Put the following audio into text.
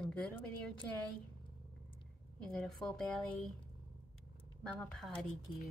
Good over there, Jay. You got a full belly. Mama potty you.